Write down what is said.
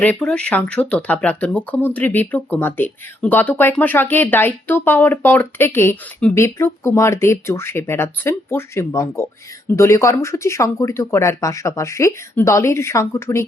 ত্রিপুরার সাংসদ তথা প্রাক্তন মুখ্যমন্ত্রী বিপ্লব কুমার দেব গত কয়েক মাস আগে দায়িত্ব পাওয়ার পর থেকে বিপ্লব কুমার দেব চষে বেড়াচ্ছেন পশ্চিমবঙ্গ। দলীয় কর্মসূচি সংগঠিত করার পাশাপাশি দলের সাংগঠনিক।